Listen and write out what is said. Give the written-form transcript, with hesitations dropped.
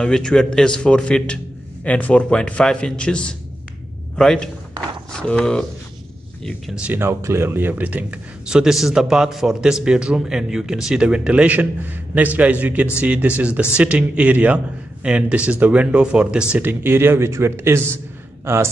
Which width is 4 feet and 4.5 inches, right? So you can see now clearly everything. So this is the bath for this bedroom, and you can see the ventilation. Next guys, you can see this is the sitting area, and this is the window for this sitting area, which width is